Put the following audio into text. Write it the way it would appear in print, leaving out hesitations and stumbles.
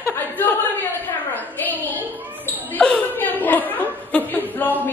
I don't want to be on the camera. Amy, did you put me on camera? If you vlog me.